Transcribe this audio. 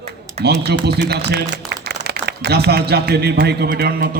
মঞ্চে উপস্থিত আছেন জাসাস জাতীয় নির্বাহী কমিটির অন্যতম।